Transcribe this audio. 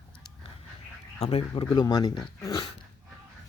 আমরা এই ব্যাপারগুলো মানি না।